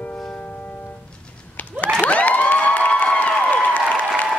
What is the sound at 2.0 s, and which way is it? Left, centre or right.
Cheering, left.